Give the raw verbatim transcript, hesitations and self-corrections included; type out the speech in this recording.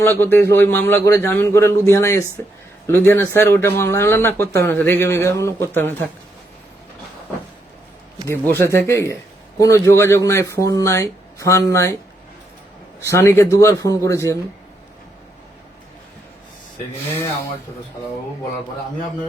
করতে গেছিল, ওই মামলা করে জামিন করে লুধিয়ানায় এসছে। লুধিয়ানা স্যার ওইটা মামলা, আমি বললাম, না করতে হবে না, রেগে মেগে আমি বললাম করতে হবে না, থাক। দিয়ে বসে থেকে গিয়ে কোনো যোগাযোগ নাই, ফোন নাই, ফান নাই। সানিকে দুবার ফোন করেছি আমি। সেদিনে আমার ছোট শালাবাবু বলার পরে আমি আপনার।